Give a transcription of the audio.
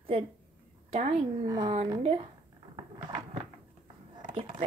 The diamond, if